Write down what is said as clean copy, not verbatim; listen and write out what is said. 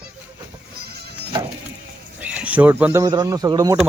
शेवटपर्यंत मित्रांनो सगळं मोठं.